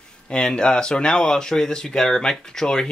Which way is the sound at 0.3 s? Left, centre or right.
Centre.